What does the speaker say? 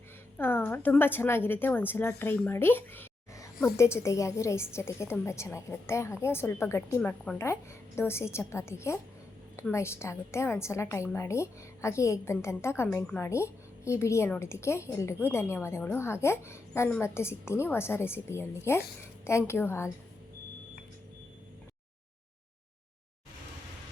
ತುಂಬ ಚೆನ್ನಾಗಿರುತ್ತೆ, ಒಂದು ಸಲ ಟ್ರೈ ಮಾಡಿ. ಮುದ್ದೆ ಜೊತೆಗೆ ಹಾಗೆ ರೈಸ್ ಜೊತೆಗೆ ತುಂಬ ಚೆನ್ನಾಗಿರುತ್ತೆ. ಹಾಗೆ ಸ್ವಲ್ಪ ಗಟ್ಟಿ ಮಾಡಿಕೊಂಡ್ರೆ ದೋಸೆ ಚಪಾತಿಗೆ ತುಂಬ ಇಷ್ಟ ಆಗುತ್ತೆ. ಒಂದು ಸಲ ಟ್ರೈ ಮಾಡಿ, ಹಾಗೆ ಹೇಗೆ ಬಂತಂತ ಕಮೆಂಟ್ ಮಾಡಿ. ಈ ವಿಡಿಯೋ ನೋಡಿದ್ದಕ್ಕೆ ಎಲ್ರಿಗೂ ಧನ್ಯವಾದಗಳು. ಹಾಗೆ ನಾನು ಮತ್ತೆ ಸಿಗ್ತೀನಿ ಹೊಸ ರೆಸಿಪಿಯೊಂದಿಗೆ. Thank you all.